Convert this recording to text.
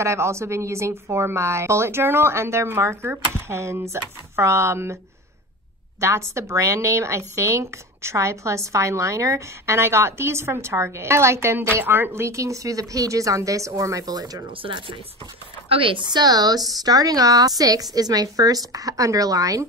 That I've also been using for my bullet journal, and they're marker pens from, that's the brand name, I think, Triplus Fine Liner, and I got these from Target. I like them. They aren't leaking through the pages on this or my bullet journal, so that's nice. Okay, so starting off, 6 is my first underline.